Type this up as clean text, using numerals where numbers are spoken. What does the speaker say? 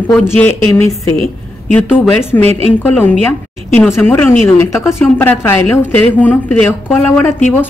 YMC, YouTubers Made en Colombia, y nos hemos reunido en esta ocasión para traerles a ustedes unos videos colaborativos.